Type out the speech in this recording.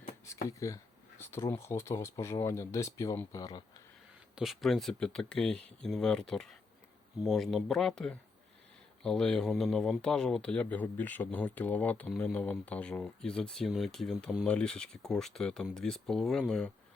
Скільки струм холостого споживання? Десь пів ампера. Тож, в принципі, такий інвертор можна брати, але його не навантажувати, я б його більше 1 кВт не навантажував. І за ціну, яку він там на лішечки коштує, там 2,5.